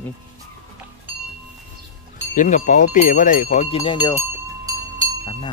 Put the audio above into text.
นี่ เห็นกระเป๋าเป้บ่ได้ ขอกินอย่างเดียว อาบน้